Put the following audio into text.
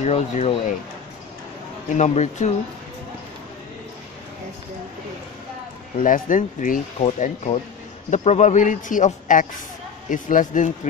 008. In number 2, less than 3. Less than 3, quote unquote, the probability of X is less than 3.